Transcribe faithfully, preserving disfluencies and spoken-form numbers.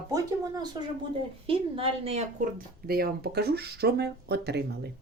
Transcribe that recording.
А потім у нас уже буде фінальний акорд, де я вам покажу, що ми отримали.